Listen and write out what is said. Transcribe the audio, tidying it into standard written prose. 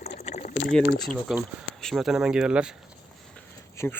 Hadi gelin için bakalım. Şimdi zaten hemen gelirler. Çünkü